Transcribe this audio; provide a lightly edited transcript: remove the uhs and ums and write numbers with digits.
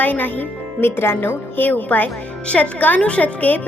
नाही मित्रांनो, हे उपाय शतकानुशतके.